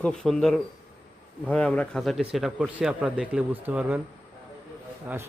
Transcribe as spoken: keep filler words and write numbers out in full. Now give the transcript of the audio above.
খুব সুন্দরভাবে আমরা খাঁচাটি সেট আপ করছি, আপনারা দেখলে বুঝতে পারবেন। আসলে।